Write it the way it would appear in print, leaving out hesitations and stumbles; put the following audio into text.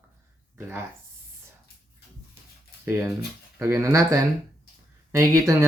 glass. So, yan. Lagay na natin. Nakikita niya.